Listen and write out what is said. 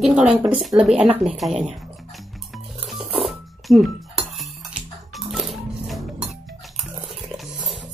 Mungkin kalau yang pedes lebih enak deh kayaknya.